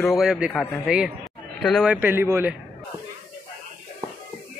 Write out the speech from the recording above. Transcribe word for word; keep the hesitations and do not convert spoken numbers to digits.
होगा जब दिखाते हैं, सही है। चलो भाई पहली बॉल है।